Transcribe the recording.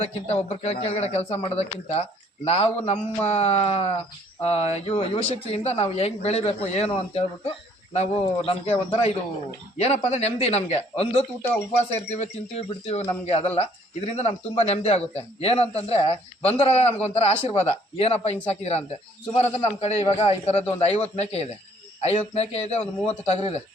ಅದಕ್ಕಿಂತ ಒಬ್ಬರ ಕೆಳಗಡೆ ಕೆಲಸ ಮಾಡೋದಕ್ಕಿಂತ ನಾವು ನಮ್ಮ ಯುವಶಕ್ತಿಯಿಂದ ನಾವು ಹೆಂಗೆ ಬೆಳಿಬೇಕು ಏನು ಅಂತ ಹೇಳ್ಬಿಟ್ಟು ನಾವು ನಮಗೆ ಒಂಥರ ಇದು ಏನಪ್ಪ ಅಂದರೆ ನೆಮ್ಮದಿ. ನಮಗೆ ಒಂದೊತ್ತು ಊಟ ಉಪವಾಸ ಇರ್ತೀವಿ, ತಿಂತೀವಿ, ಬಿಡ್ತೀವಿ, ನಮಗೆ ಅದಲ್ಲ. ಇದರಿಂದ ನಮ್ಗೆ ತುಂಬ ನೆಮ್ಮದಿ ಆಗುತ್ತೆ. ಏನಂತಂದರೆ ಬಂದರೆಲ್ಲ ನಮ್ಗೆ ಒಂಥರ ಆಶೀರ್ವಾದ, ಏನಪ್ಪ ಹಿಂಗೆ ಸಾಕಿದ್ದೀರಾ ಅಂತ. ಸುಮಾರು ಅಂದ್ರೆ ನಮ್ಮ ಕಡೆ ಇವಾಗ ಈ ಥರದ್ದು ಒಂದು 50 ಮೇಕೆ ಇದೆ, 50 ಮೇಕೆ ಇದೆ, ಒಂದು 30 ಟಗರಿದೆ.